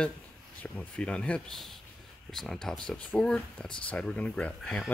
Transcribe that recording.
Starting with feet on hips. Person on top steps forward. That's the side we're going to grab. Pant.